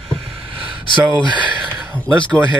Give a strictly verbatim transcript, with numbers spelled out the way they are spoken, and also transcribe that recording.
So let's go ahead.